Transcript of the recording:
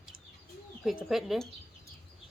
พริกกะเผ็ดเด้